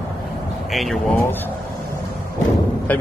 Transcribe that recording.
and your walls. Have